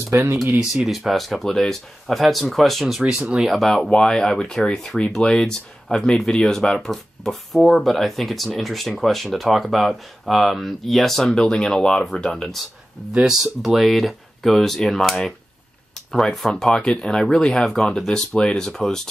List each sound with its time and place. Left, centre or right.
0.1 s speech: right
0.8 s speech: centre
3.1 s speech: centre
3.4 s speech: centre
3.9 s speech: centre
6.9 s speech: centre
13.3 s speech: centre